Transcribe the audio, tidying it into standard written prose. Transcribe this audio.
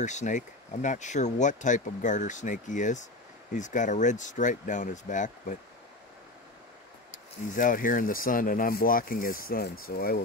Snake. I'm not sure what type of Gartersnake he is. He's got a red stripe down his back, but he's out here in the sun and I'm blocking his sun, so I will